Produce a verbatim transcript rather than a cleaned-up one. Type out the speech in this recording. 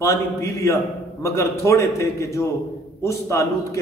पानी पी लिया, मगर थोड़े थे कि जो उस तालूत के।